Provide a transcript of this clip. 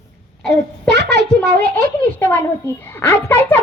त्या काळची मावळे एकनिष्ठवान होती. आजकालच्या.